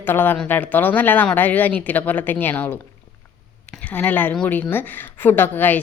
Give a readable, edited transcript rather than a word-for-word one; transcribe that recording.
അടുത്തുള്ളതാണ് കേട്ടോ. അടുത്തുള്ളതെന്നല്ല, നമ്മുടെ ഒരു അനിയത്തിയുടെ പോലെ തന്നെയാണ് അവളും. അങ്ങനെ എല്ലാവരും കൂടി ഇരുന്ന് ഫുഡൊക്കെ കഴിച്ചു.